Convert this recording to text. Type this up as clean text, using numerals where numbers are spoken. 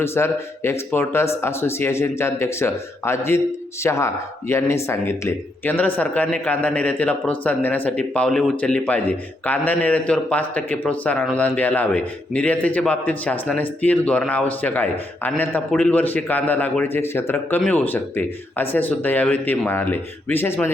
Producer exporters असोसिएशनचे अध्यक्ष अजित शहा यांनी सांगितले. केंद्र सरकारने कांदा निर्यातीला प्रोत्साहन देण्यासाठी पावले उचलली पाहिजे. कांदा निर्यातीवर 5% प्रोत्साहन अनुदान द्यायला हवे. निर्यातीच्या बाबतीत शासनाने स्थिर धोरण आवश्यक आहे, अन्यथा पुढील वर्षी कांदा लागवडीचे क्षेत्र कमी होऊ शकते, असे सुद्धा यावेळी ते म्हणाले. विशेष म्हणजे.